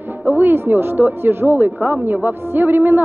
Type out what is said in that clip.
Выяснил, что тяжелые камни во все времена